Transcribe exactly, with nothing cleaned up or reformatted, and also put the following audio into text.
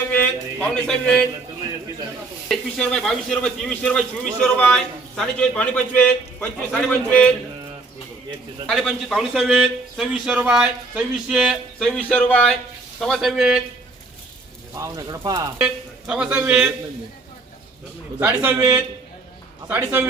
सव्वीस, पावणे सव्वीस, एकवीसशे रुपये, बावीसशे रुपये, तेवीसशे रुपये, चोवीसशे रुपये, साडे चोवीस, पावणे पंचवीस, पंचवीस, साडे पंचवीस, साडे पंचवीस, पावणे सव्वीस, सव्वीसशे रुपये, सव्वीसशे, सव्वीसशे रुपये, सव्वा सव्वीस, सव्वा सव्वीस, साडे सव्वीस, साडे सव्वीस.